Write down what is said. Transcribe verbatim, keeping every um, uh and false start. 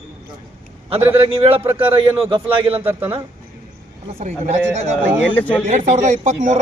ಅಂದ್ರೆ ಇದ್ರಾಗ ನೀವು ಹೇಳೋ ಪ್ರಕಾರ ಏನು ಗಫಲ ಆಗಿಲ್ಲ ಅಂತ ಅರ್ಥನಾ? ಅಲ್ಲ ಸರ್, ಈಗ ರಾಜ್ಯದಾಗ ಎರಡ್ ಸಾವಿರದ ಇಪ್ಪತ್ತ್ ಮೂರು.